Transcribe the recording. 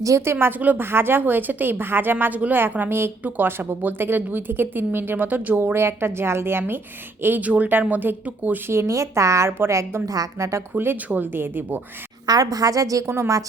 যেহেতু এই মাছগুলো ভাজা হয়েছে, তো এই ভাজা মাছগুলো এখন আমি একটু কষাবো। বলতে গেলে 2 থেকে 3 মিনিটের মতো জোরে একটা জাল দিয়ে আমি এই ঝোলটার মধ্যে একটু কষিয়ে নিয়ে তারপর একদম ঢাকনাটা খুলে ঝোল দিয়ে দিব। আর ভাজা যে কোনো মাছ।